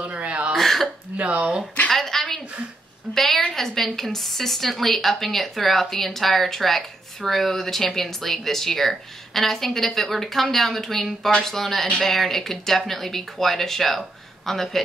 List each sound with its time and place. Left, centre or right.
0.1 s throat clearing: right
0.6 s throat clearing: centre
1.1 s speech: right
1.9 s a sound: centre
3.5 s a woman's voice: centre